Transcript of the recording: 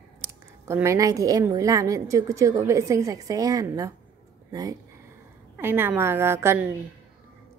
Còn máy này thì em mới làm nên chưa có vệ sinh sạch sẽ hẳn đâu. Đấy. Anh nào mà cần.